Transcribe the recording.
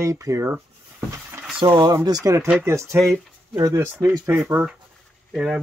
Tape here. So I'm just going to take this tape or this newspaper and I'm